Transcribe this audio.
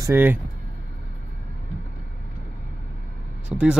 See, so these